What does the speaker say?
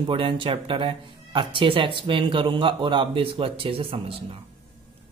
Important chapter है, अच्छे से एक्सप्लेन करूंगा और आप भी इसको अच्छे से समझना।